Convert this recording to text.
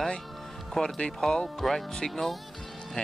Quite a deep hole, great signal.